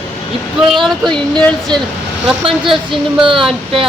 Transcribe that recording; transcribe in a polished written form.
ఇప్పటి వరకు ఇండియన్ ప్రపంచ సినిమా అంటే.